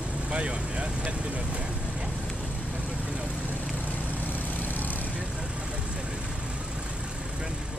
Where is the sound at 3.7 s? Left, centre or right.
Left.